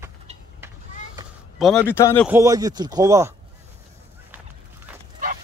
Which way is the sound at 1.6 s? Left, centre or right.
Centre.